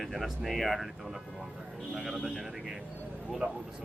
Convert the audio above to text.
ಜನಸ್ನೇಹಿ ಆಡಳಿತವನ್ನು ಕೊಡುವಂಥದ್ದು, ನಗರದ ಜನರಿಗೆ ಮೂಲಭೂತ.